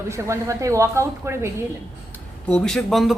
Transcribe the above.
Abhishek Bandyopadhyay walkout করে বেরিয়ে এলেন। তো অভিষেক।